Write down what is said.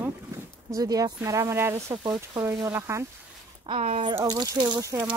যদি আপনারা আমারে আরও সাপোর্ট করইন ওলাখান। আর অবশ্যই অবশ্যই আমার